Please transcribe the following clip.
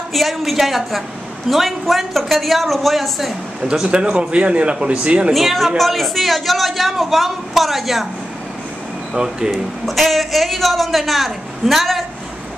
Y hay un Villay atrás. No encuentro qué diablo voy a hacer. Entonces usted no confía ni en la policía, ni en la policía. Yo lo llamo, vamos para allá. Ok. He ido a donde Nare. Nare.